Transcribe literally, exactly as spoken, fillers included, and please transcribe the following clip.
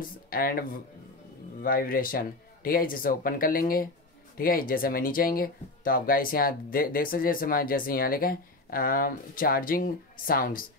And vibration, ठीक है। जैसे ओपन कर लेंगे, ठीक है। जैसे मैं नीचे आएंगे तो आप गाइस यहाँ दे, देख सकते हैं, जैसे मैं जैसे यहाँ लिखा है चार्जिंग साउंड्स।